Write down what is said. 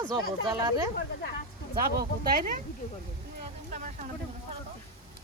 জবর জ্বালা রে, যাবো কোথায় রে?